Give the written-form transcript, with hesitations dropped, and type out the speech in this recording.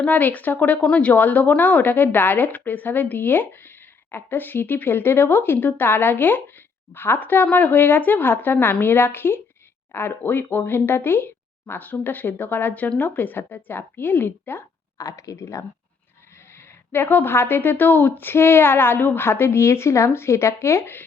আর extra করে কোনো জল দেবো না, ওটাকে ডাইরেক্ট প্রেসারে দিয়ে একটা সিটি ফেলতে দেবো। কিন্তু তার আগে ভাতটা আমার হয়ে গেছে, ভাতটা নামিয়ে রাখি। আর ওই ওভেনটাতেই মাশরুমটা সেদ্ধ করার জন্য প্রেসারটা চাপিয়ে লিডটা আটকে দিলাম। দেখো ভাতেতে তো উচ্ছে আর আলু ভাতে দিয়েছিলাম, সেটাকে।